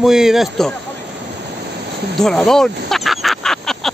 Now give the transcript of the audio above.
Muy de esto. Doradón.